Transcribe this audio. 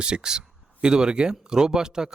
6. ಇದುವರೆಗೆ ರೋಬಾಸ್ಟಾ.